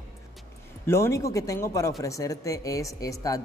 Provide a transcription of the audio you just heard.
Lo único que tengo para ofrecerte es esta